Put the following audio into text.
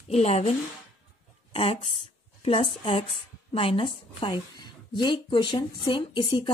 11x plus x minus 5। ये equation same इसी का।